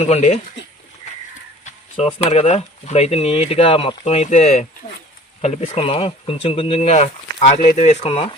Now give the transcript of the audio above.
అనుకోండి. చూస్తున్నారు కదా, ఇప్పుడైతే నీట్గా మొత్తం అయితే కలిపేసుకుందాం. కొంచెం కొంచెంగా ఆకలి అయితే వేసుకుందాం.